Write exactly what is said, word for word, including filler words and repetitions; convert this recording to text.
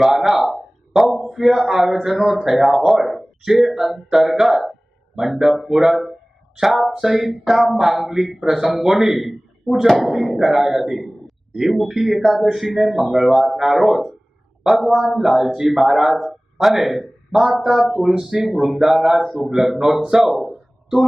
વિવાહના ભવ્ય આયોજનો થયા હોય, જે અંતર્ગત મંડપ મુહૂર્ત, છાપ સહિતના માંગલિક પ્રસંગોની ઉજવણી કરાઈ હતી. દેવઉઠી એકાદશીને મંગળવારના રોજ ભગવાન લાલજી મહારાજ અને માતા તુલસી વૃંદાના શુભ લગ્નોત્સવ.